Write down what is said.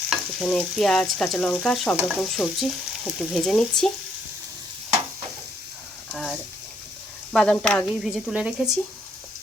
এখানে পেঁয়াজ, কাঁচা লঙ্কা সব রকম সবজি একটু ভেজে নিচ্ছি। আর বাদামটা আগেই ভেজে তুলে রেখেছি।